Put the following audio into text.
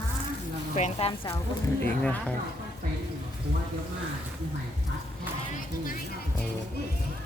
แขวนตามเสาก็มี อีกนะครับ เออ